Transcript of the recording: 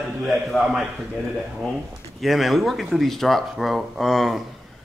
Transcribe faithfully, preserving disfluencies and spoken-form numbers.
To do that because I might forget it at home. Yeah, man, we working through these drops, bro. Um.